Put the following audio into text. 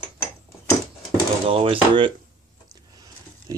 Goes all the way through it.